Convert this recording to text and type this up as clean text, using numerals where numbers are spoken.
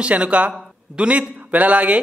Shanaka, Dunith Wellalage.